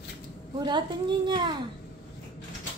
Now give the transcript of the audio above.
Apúrate, niña.